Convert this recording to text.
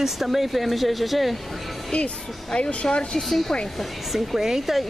Isso também PMG, GG? Isso. Aí o short 50. 50.